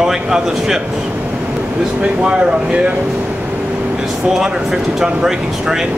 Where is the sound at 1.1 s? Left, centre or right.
Right.